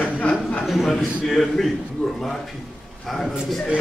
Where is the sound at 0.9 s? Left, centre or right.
Centre.